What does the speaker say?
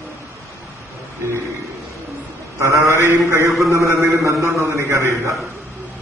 ഈ തലവരയും കയ്യൊപ്പും തമ്മിൽ എന്തെങ്കിലും ബന്ധമുണ്ടോന്ന് എനിക്കറിയില്ല.